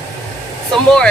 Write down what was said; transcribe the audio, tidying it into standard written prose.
Some more.